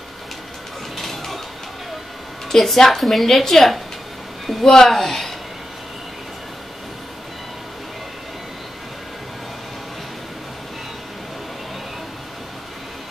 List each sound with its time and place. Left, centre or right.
0.9 s mechanisms: centre
2.5 s a woman's voice: centre